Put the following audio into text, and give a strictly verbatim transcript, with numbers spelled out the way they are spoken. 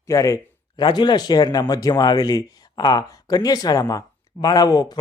ત્યારે રાજુલા શહેરના મધ્યમાં આવેલી આ કન્યા શાળામાં બાળાઓ.